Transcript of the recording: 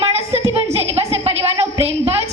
માણસ નથી, પણ જેની પાસે પરિવારનો પ્રેમ ભાવ.